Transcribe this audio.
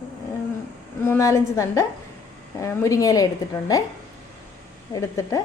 മൂന്നാലഞ്ച് തണ്ട് മുരിങ്ങയില എടുത്തിട്ടുണ്ട്. എടുത്തിട്ട്.